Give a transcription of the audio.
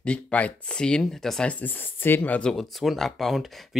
liegt bei 10, das heißt, es ist 10-mal so ozonabbauend wie